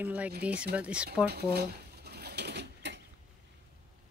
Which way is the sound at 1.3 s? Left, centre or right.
Right.